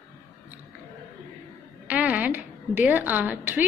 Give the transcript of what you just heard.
And there are three